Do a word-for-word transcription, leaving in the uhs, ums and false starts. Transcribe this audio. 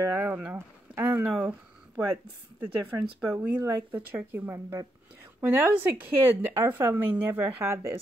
I don't know. I don't know what's the difference, but we like the turkey one. But when I was a kid, our family never had this.